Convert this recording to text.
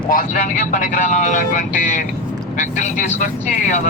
పోల్చడానికే పనికిరానటువంటి వ్యక్తులు తీసుకొచ్చి.